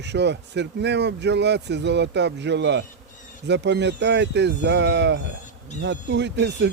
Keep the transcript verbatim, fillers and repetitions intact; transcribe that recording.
Що серпнева бджола — це золота бджола. Запам'ятайте, занотуйте собі.